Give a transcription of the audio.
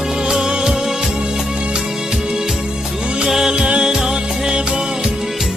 Tui ele no thebo.